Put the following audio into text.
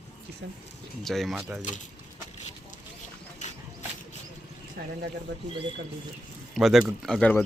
કિશન. જય માતાજી. સાયલન્ટ અગરબત્તી બધે કરી દીધું. બધે અગરબત્તી.